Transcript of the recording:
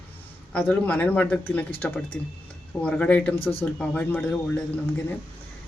ಅದರಲ್ಲೂ ಮನೇಲಿ ಮಾಡ್ದಾಗ ತಿನ್ನೋಕೆ ಇಷ್ಟಪಡ್ತೀನಿ. ಹೊರಗಡೆ ಐಟಮ್ಸು ಸ್ವಲ್ಪ ಅವಾಯ್ಡ್ ಮಾಡಿದ್ರೆ ಒಳ್ಳೆಯದು ನಮಗೇ.